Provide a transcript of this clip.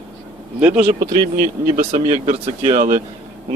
Не дуже потрібні, ніби самі як берцаки, але.